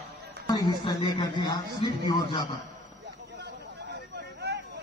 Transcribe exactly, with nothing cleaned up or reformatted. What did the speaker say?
हिस्सा लेकर जी हाँ स्लिप की ओर जाता।